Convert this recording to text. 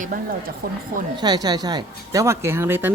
บ้านเราจะข้นๆ ใช่ ใช่ ใช่ แต่ว่าแก๋งฮังเลตาง